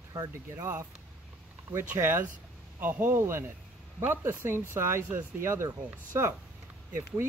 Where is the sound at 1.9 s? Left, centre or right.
Right.